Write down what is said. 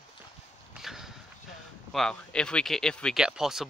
Well, if we get possible.